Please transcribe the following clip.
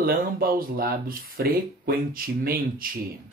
Lamba os lábios frequentemente.